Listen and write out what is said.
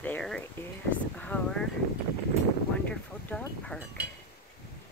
There is our wonderful dog park.